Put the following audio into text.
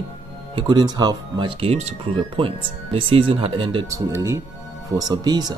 He couldn't have much games to prove a point. The season had ended too early for Sabitzer.